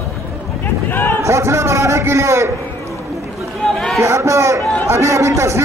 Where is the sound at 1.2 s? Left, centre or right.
Right.